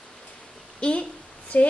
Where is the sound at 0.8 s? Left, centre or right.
Left.